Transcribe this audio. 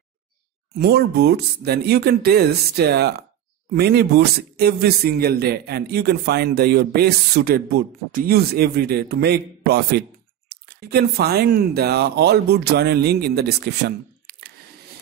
more bots, then you can test many bots every single day, and you can find your best suited bot to use every day to make profit. You can find the all bot joining link in the description.